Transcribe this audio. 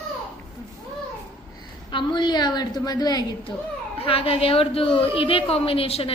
ಅಮೂಲ್ಯ ಅವರದ್ದು ಮದುವೆ ಆಗಿತ್ತು, ಹಾಗಾಗಿ ಅವ್ರದ್ದು ಇದೇ ಕಾಂಬಿನೇಷನ್.